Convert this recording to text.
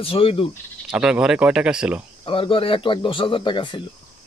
শহীদুল। আপনার ঘরে কয় টাকা ছিল? আমার ঘরে 1,10,000 টাকা ছিল।